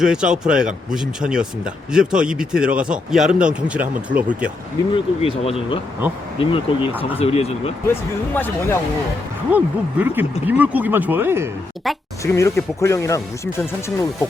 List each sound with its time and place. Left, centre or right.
0.0 s speech: centre
4.9 s speech: left
8.3 s speech: centre
9.5 s speech: centre
12.2 s speech: centre